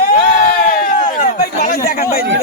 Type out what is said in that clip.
ভাই, ভালো দেখান ভাই।